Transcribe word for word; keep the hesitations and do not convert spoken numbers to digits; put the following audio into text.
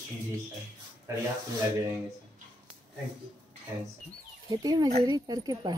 जी sir, प्रयास में लगे रहेंगे sir. Thank you. Thanks. खेती मजदूरी करके पढ़ा।